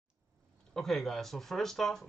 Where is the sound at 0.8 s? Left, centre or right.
Centre.